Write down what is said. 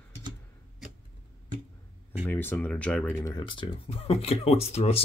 And maybe some that are gyrating their hips too. We can always throw